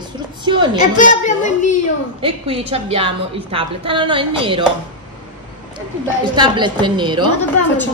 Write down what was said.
Istruzioni. E poi abbiamo il mio. E qui abbiamo il tablet. Ah no, no, è nero. Il tablet è nero. Facciamo.